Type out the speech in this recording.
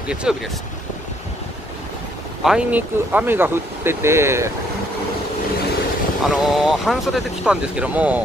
月曜日です。あいにく雨が降ってて、半袖で来たんですけども、